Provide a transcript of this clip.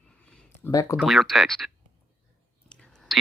Back వద్దాం. Clear text.